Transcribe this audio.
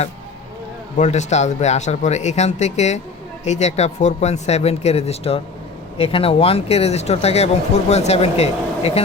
ভোল্টেজটা আসবে। আসার পরে এখান থেকে এই যে একটা 4.7K resistor, এখানে 1K resistor থাকে এবং 4.7K এখানে।